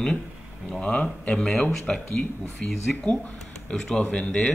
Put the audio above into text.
Não é? É meu, está aqui, o físico. Eu estou a vender.